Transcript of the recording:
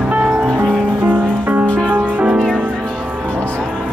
Awesome.